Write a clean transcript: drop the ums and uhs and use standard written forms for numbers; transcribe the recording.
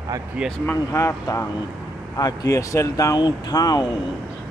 Aquí es Manhattan, aquí es el downtown.